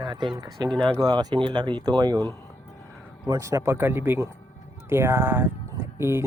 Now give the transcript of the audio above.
Natin kasi ginagawa kasi nila rito ngayon, once na pagkalibing, kaya.